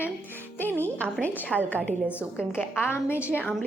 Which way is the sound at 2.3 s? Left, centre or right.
Left.